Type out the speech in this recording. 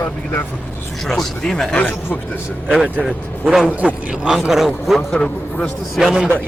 Bilgiler Fakültesi. Hukuk Fakültesi. Şurası değil mi? Evet. Burası hukuk fakültesi. Evet. Bura hukuk. Ankara hukuk. Ankara hukuk. Burası da siyaset. Yanında.